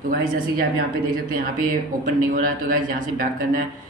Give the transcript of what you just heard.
तो गाइस जैसे कि आप यहाँ पे देख सकते हैं यहाँ पे ओपन नहीं हो रहा है। तो गाइस यहाँ से बैक करना है।